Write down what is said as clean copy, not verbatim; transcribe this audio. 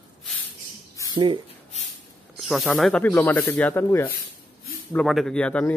Ini suasananya tapi belum ada kegiatan Bu ya? Belum ada kegiatan nih.